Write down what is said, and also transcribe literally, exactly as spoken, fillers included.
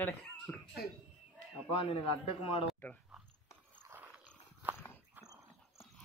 ಅಪ್ಪ ನಿನಗೆ ಅಡ್ಡಕ್ಕೆ ಮಾಡು.